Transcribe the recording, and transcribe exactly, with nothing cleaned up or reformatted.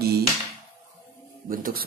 Bentuk.